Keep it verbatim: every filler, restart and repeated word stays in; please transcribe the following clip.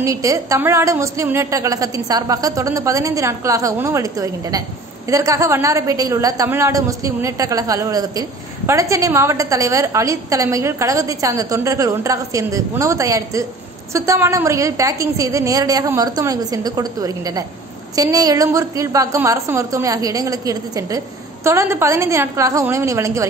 முன்னிட்டு தமிழ்நாடு முஸ்லிம் முன்னேற்றக் கழகத்தின் சார்பாக தொடர்ந்து பதினைந்து நாட்களாக உணவு அளித்து வருகின்றனர். இதற்காக வண்ணாரப்பேட்டையில் உள்ள தமிழ்நாடு முஸ்லிம் முன்னேற்றக் கழக அலுவலகத்தில் வடசென்னை மாவட்ட தலைவர் அலி தலைமையில் கழகத்தைச் சார்ந்த தொண்டர்கள் ஒன்றாக சேர்ந்து உணவு தயாரித்து சுத்தமான முறையில் பேக்கிங் செய்து நேரடியாக மருத்துவமனைகள் சென்று கொடுத்து வருகின்றனர். சென்னை எழும்பூர், கீழ்ப்பாக்கம் அரசு மருத்துவமனை ஆகிய இடங்களுக்கு எடுத்துச் சென்று தொடர்ந்து பதினைந்து நாட்களாக உணவினை வழங்கி வருகின்றனர்.